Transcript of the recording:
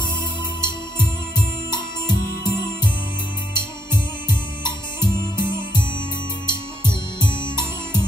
(no speech)